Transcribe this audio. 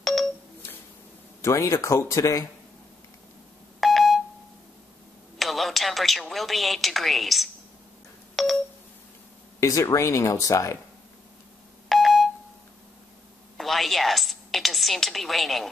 Do I need a coat today? The low temperature will be 8 degrees. Is it raining outside? Why, yes, it does seem to be raining.